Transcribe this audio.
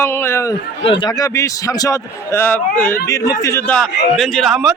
ঢাকা 20 সাংসদ বীর মুক্তিযোদ্ধা বেনজির আহমদ।